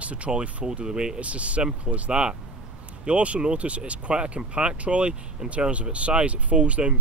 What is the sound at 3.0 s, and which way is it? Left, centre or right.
Speech, right.